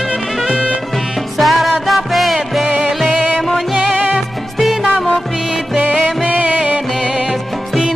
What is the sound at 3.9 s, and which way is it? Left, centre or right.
Music, right.